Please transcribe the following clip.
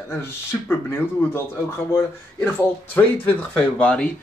Super benieuwd hoe dat ook gaat worden. In ieder geval 22 februari.